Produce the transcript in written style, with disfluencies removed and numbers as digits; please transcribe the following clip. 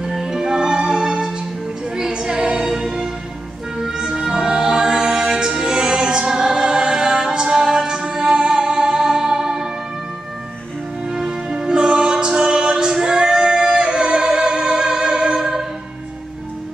Not today. For it is not a dream, not a dream.